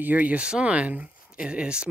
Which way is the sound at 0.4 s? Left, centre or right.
Right.